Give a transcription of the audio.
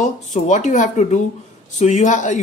So what you have to do, so you